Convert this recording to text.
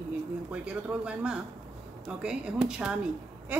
en cualquier otro lugar más, ¿ok? Es un chami.